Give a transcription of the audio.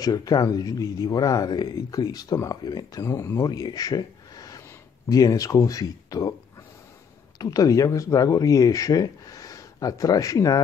Cercando di divorare il Cristo, ma ovviamente non riesce, viene sconfitto. Tuttavia questo drago riesce a trascinare